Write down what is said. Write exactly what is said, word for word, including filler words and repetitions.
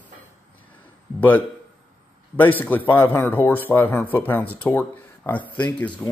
But basically five hundred horse, five hundred foot-pounds of torque, I think is going.